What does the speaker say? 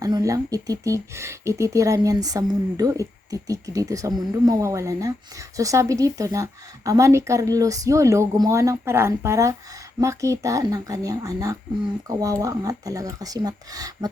Ano lang, ititira niyan sa mundo, ititig dito sa mundo, mawawala na. So sabi dito na ama ni Carlos Yulo gumawa ng paraan para makita ng kanyang anak. Kawawa nga talaga kasi.